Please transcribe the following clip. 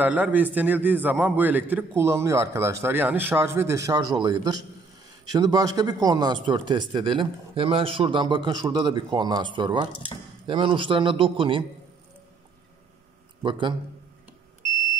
Ve istenildiği zaman bu elektrik kullanılıyor arkadaşlar. Yani şarj ve deşarj olayıdır. Şimdi başka bir kondansatör test edelim. Hemen şuradan bakın, şurada da bir kondansatör var. Hemen uçlarına dokunayım. Bakın.